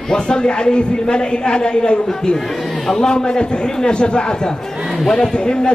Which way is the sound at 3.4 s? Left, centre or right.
Left.